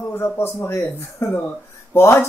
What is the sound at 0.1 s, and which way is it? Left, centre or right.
Speech, left.